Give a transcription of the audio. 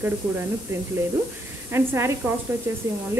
ఇక్కడ కూడాను ప్రింట్ లేదు. అండ్ శారీ కాస్ట్ వచ్చేసి ఓన్లీ